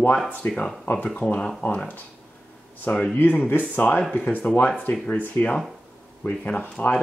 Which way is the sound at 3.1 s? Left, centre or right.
Left.